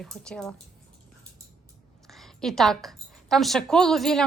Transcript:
Хотіла. І так, там ще коло Віля.